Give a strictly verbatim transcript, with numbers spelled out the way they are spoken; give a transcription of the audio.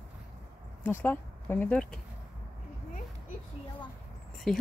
Нашла помидорки? Угу, и съела. Съела.